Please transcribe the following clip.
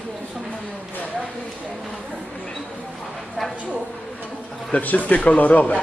Te wszystkie kolorowe.